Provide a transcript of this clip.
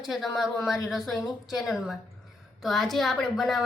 છે તમારું અમારી રસોઈની ચેનલમાં. તો આજે આપણે બનાવવા